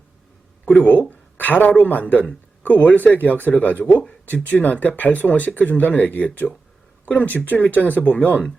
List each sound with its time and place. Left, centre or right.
0.8 s speech: left